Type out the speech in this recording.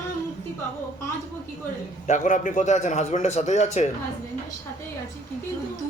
মুক্তি পাবো, বাঁচবো কি করে? এখন আপনি কোথায় আছেন? হাজবেন্ডের সাথেই আছেন? হাজবেন্ডের সাথেই আছি, কিন্তু।